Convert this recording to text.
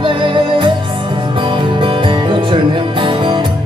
Your turn now.